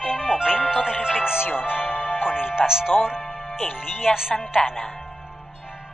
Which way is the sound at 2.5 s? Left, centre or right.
Right.